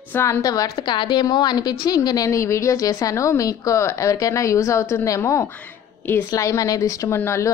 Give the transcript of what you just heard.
So అంత worth కాదేమో అనిపించి ఇంక నేను ఈ వీడియో చేశాను. మీకు ఎవరికైనా యూజ్ అవుతుందేమో ఈ స్లైమ్ అనేది ఇష్టం ఉన్న వాళ్ళు.